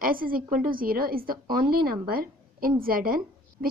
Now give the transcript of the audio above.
S is equal to 0 is the only number in Zn.